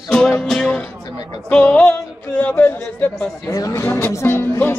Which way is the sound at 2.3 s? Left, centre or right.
Centre.